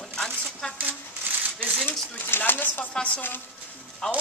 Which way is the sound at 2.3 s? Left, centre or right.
Left.